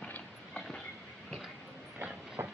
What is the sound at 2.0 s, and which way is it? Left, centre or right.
Train, right.